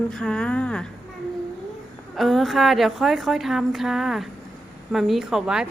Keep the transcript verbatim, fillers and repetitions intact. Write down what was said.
ค่ะ เออค่ะ เดี๋ยวค่อยค่อยทำค่ะ มามีขอไหว้